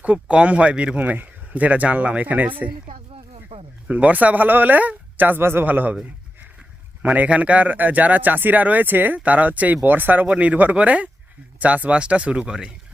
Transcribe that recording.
খুব কম হয় বীরভূমে, যেটা জানলাম এখানে এসে। বর্ষা ভালো হলে চাষবাসও ভালো হবে। মানে এখানকার যারা চাষিরা রয়েছে তারা হচ্ছে এই বর্ষার উপর নির্ভর করে চাষবাসটা শুরু করে।